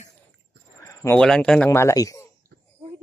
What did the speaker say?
Mawalan ka ng malay.